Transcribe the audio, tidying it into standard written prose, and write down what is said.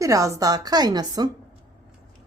Biraz daha kaynasın.